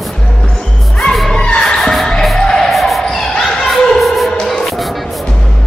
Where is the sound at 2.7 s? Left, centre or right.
Centre.